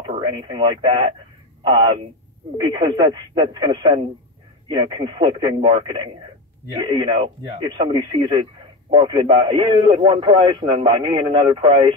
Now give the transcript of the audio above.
Or anything like that, because that's going to send, you know, conflicting marketing. Yeah. You know, if somebody sees it marketed by you at one price and then by me at another price.